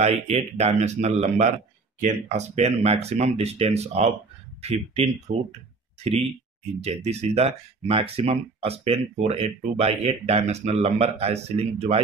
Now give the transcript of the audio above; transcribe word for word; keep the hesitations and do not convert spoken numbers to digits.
By eight dimensional lumber can span maximum distance of fifteen foot three inches. This is the maximum span for a two by eight dimensional lumber as ceiling joist.